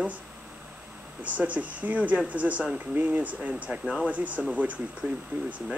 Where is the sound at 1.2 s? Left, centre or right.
Right.